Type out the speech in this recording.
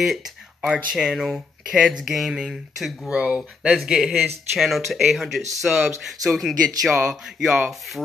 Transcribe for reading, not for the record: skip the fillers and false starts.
Get our channel, Keds Gaming, to grow. Let's get his channel to 800 subs so we can get y'all free.